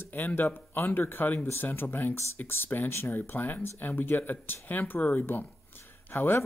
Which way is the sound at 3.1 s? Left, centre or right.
Left.